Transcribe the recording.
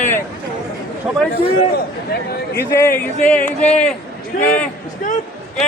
সবাই কি? Easy, easy, easy, easy.